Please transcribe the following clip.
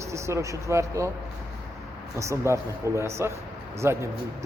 244 на стандартних колесах. Задні.